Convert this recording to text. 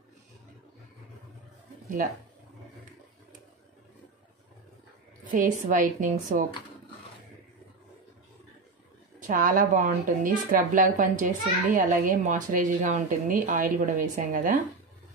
ఇలా face whitening soap చాలా బాగుంటుంది. స్క్రబ్ లాగా పనిచేస్తుంది, అలాగే మాయిశ్చరైజర్గా ఉంటుంది. ఆయిల్ కూడా వేసాం కదా.